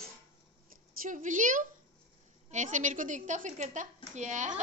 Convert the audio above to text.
छुबलियो ऐसे मेरे को देखता फिर करता क्या।